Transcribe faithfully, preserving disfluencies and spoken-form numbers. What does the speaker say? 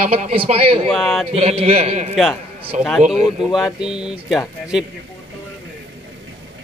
Slamet Ismail. Dua, Juara dua. Tiga. Sombong. Satu, dua, tiga. Sip.